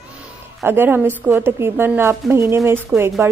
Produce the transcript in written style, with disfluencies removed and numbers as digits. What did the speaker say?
अगर हम इसको तकरीबन आप महीने में इसको एक बार।